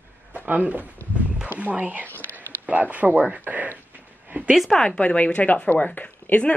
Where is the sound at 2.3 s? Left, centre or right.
Right.